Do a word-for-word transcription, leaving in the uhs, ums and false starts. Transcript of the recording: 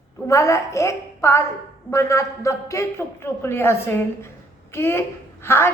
तुम्हाला एक पाल मनात नक्की चुकचुकली असेल की हा.